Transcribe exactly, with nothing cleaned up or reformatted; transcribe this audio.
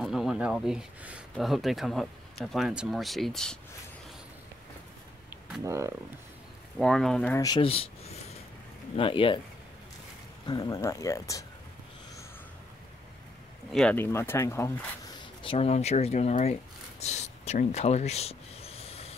Don't know when that'll be, but I hope they come up. I planted some more seeds. But watermelon radishes, not yet. Uh, not yet. Yeah, the Matang Hong. Starting sure is doing alright. It's turning colors.